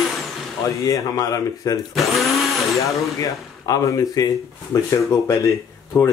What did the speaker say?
और ये हमारा मिक्सचर इसका तैयार हो गया। अब हम इसे मिक्सचर को पहले थोड़े।